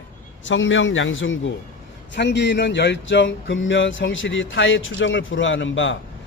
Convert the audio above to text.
성명 양승구. 상기인은 열정, 근면, 성실히 타의 추정을 불허하는 바.